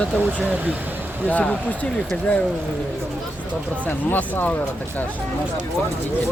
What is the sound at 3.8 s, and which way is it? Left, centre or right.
Speech, left.